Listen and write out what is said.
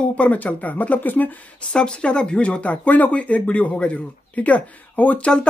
ऊपर में चलता है, मतलब कि उसमें सबसे ज़्यादा व्यूज होता है, कोई ना कोई एक वीडियो होगा जरूर, ठीक है। वो चलता।